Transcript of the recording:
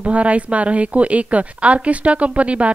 बहराइचमा रहेको एक आर्केस्ट्रा कम्पनीबाट।